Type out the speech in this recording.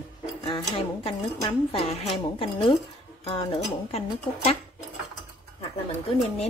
2 muỗng canh nước mắm và 2 muỗng canh nước, nửa muỗng canh nước cốt tắc. Hoặc là mình cứ nêm nếm.